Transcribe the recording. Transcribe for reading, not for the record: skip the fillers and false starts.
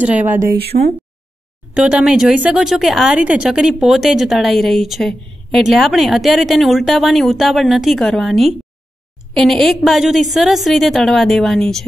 રહેવા દઈશું. તો તમે જોઈ શકો છો કે આ રીતે ચકરી પોતે જ તળાઈ રહી છે, એટલે આપણે અત્યારે તેને ઉલટાવવાની ઉતાવળ નથી કરવાની, એને એક બાજુથી સરસ રીતે તળવા દેવાની છે.